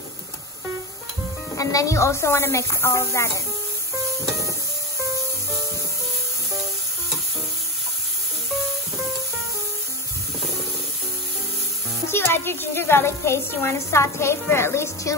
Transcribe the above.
And then you also want to mix all of that in. Once you add your ginger garlic paste, you want to saute for at least 2